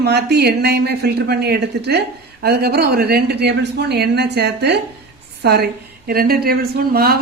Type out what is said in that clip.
மாற்றி எண்ணெயுமே ஃபில்டர் பண்ணி எடுத்துட்டு அதுக்கப்புறம் ஒரு 2 டேபிள் ஸ்பூன் எண்ணெய் சேர்த்து, sorry 2 table spoon மாவு.